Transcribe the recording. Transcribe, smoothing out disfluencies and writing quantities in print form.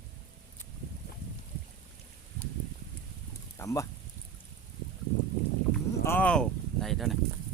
ตำบ่ อ้าวได้แล้วนะ